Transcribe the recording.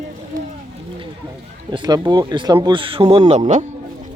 ইসলামপুর, ইসলামপুর সুমন নাম না?